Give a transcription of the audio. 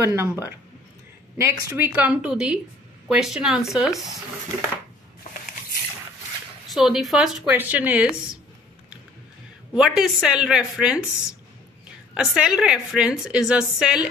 Number. Next we come to the question answers. So the first question is, what is cell reference? A cell reference is a cell